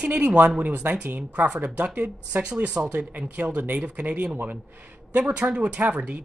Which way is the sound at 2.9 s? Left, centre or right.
Right.